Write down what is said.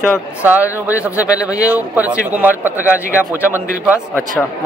9:30 बजे सबसे पहले भैया ऊपर शिव कुमार पत्रकार जी के यहाँ पहुंचा मंदिर के पास। अच्छा।